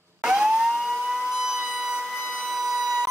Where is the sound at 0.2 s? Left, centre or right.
Centre.